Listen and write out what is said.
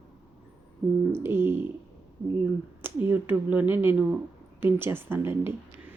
ఈ యూట్యూబ్లోనే నేను పిన్ చేస్తానులేండి.